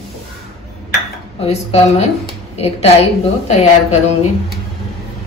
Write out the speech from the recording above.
और इसका मैं एक टाइट डो तैयार करूंगी।